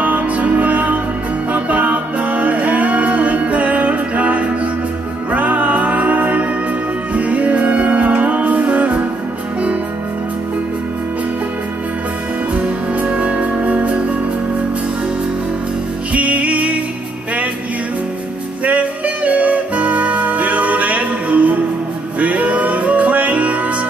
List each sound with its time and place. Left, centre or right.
0.0 s music: right
12.5 s music: right
16.1 s music: right
18.6 s music: right